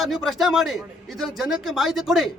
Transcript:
ನೀವು ಪ್ರಶ್ನೆ ಮಾಡಿ, ಇದನ್ನ ಜನಕ್ಕೆ ಮಾಹಿತಿ ಕೊಡಿ.